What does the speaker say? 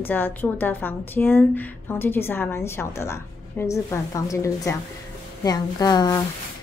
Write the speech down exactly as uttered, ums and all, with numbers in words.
着住的房间，房间其实还蛮小的啦，因为日本房间就是这样，两个。